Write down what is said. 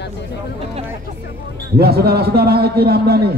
Ya saudara-saudara, Eki Ramdhani.